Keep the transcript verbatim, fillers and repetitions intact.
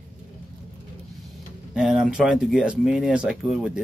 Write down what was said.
And I'm trying to get as many as I could with this.